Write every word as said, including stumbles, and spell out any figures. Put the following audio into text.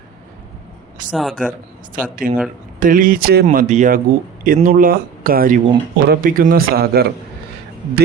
സാഗർ സത്യങ്ങൾ തെളിയിച്ചേ മതിയാകൂ എന്നുള്ള കാര്യവും ഉറപ്പിക്കുന്ന സാഗർ.